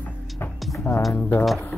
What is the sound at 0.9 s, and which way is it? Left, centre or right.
Speech, centre.